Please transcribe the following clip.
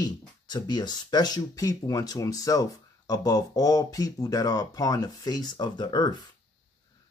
To be a special people unto himself above all people that are upon the face of the earth.